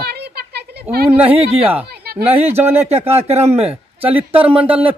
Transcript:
वो नहीं गया। नहीं जाने के कार्यक्रम में चलित्तर मंडल ने।